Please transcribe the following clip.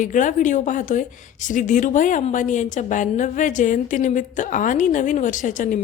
वेगळा व्हिडिओ पाहतोय. श्री धीरूभाई अंबानी यांच्या 92व्या जयंतीनिमित्त आणि नवीन वर्षाच्या निमित्त.